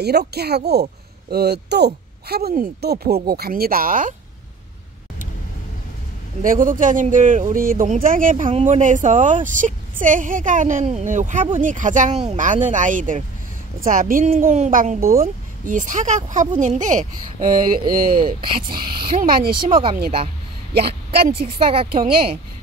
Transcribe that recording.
이렇게 하고 또 화분 또 보고 갑니다. 네, 구독자님들, 우리 농장에 방문해서 식재해가는 화분이 가장 많은 아이들. 자, 민공방분 이 사각 화분인데 가장 많이 심어갑니다. 약간 직사각형에.